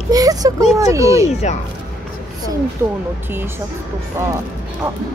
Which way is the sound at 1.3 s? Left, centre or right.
Left.